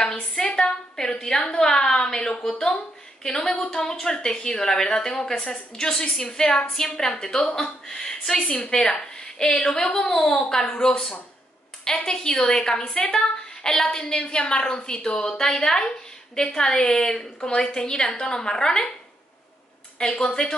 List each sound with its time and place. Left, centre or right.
0.0 s a sound: centre
3.3 s a woman's voice: centre
20.0 s a woman's voice: left